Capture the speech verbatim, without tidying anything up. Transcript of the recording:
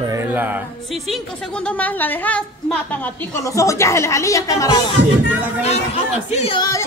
Si cinco segundos más la dejas, matan a ti con los ojos, ya se les alían, camarada. Así, yo.